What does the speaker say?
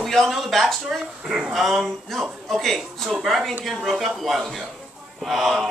We all know the backstory? No. Okay, so Barbie and Ken broke up a while ago.